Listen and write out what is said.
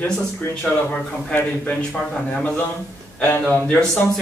Here's a screenshot of our competitive benchmark on Amazon, and there's something.